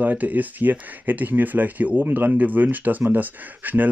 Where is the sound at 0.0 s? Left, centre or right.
Right.